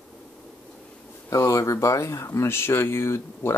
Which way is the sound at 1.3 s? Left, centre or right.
Left.